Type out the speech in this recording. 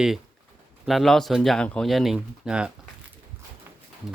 ลัดเลาะสวนยางของยายหนิงนะฮะ